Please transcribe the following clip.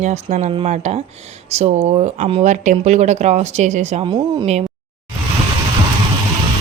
చేస్తున్నాను అనమాట. సో అమ్మవారి టెంపుల్ కూడా క్రాస్ చేసేసాము మేము.